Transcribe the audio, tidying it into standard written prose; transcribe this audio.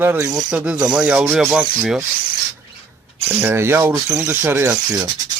Da yumurtladığı zaman yavruya bakmıyor. Yavrusunu dışarıya atıyor.